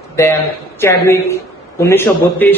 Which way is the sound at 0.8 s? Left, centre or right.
Centre.